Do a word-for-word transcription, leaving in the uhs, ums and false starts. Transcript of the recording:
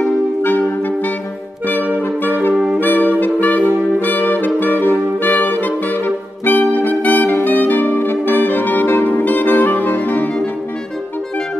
(no speech)